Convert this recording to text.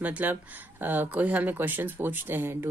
मतलब कोई हमें क्वेश्चंस पूछते हैं।